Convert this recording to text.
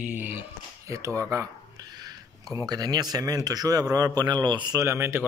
Y esto acá, como que tenía cemento. Yo voy a probar ponerlo solamente con